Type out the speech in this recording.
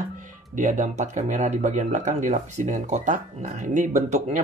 Dia ada 4 kamera di bagian belakang dilapisi dengan kotak. Nah, ini bentuknya